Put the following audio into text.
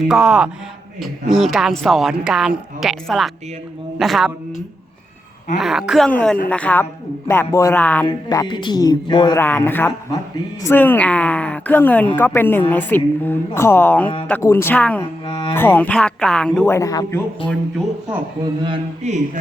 ก็มีการสอนการแกะสลักนะครับ เครื่องเงินนะครับ แบบโบราณแบบพิธีโบราณนะครับ ซึ่งเครื่องเงินก็เป็น1 ใน 10ของตระกูลช่างของภาคกลางด้วยนะครับ จุคนจุครอบครัวเงินที่